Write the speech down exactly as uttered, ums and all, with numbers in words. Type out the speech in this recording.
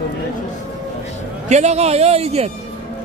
Kel og'a, ey yigit.